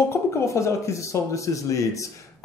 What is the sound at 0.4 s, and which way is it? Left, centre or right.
Speech, left.